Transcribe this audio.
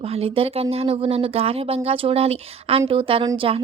వాళ్ళిద్దరికన్నా నువ్వు నన్ను గారాబంగా చూడాలి అంటూ తరుణ్.